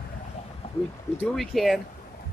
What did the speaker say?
We do what we can.